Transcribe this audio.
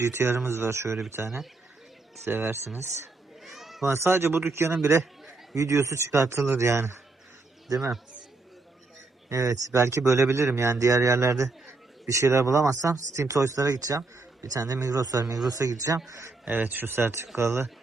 GTR'ımız var şöyle bir tane. Seversiniz. Ulan sadece bu dükkanın bile videosu çıkartılır yani. Değil mi? Evet, belki bölebilirim yani diğer yerlerde bir şeyler bulamazsam Steam Toys'lara gideceğim. Bir tane de Migros var. Migros'a gideceğim. Evet, şu sertifikalı.